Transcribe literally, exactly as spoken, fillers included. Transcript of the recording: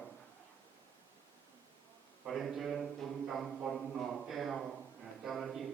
ขอเรียนเชิญคุณกำพลหน่อแก้วเจ้าหน้าที่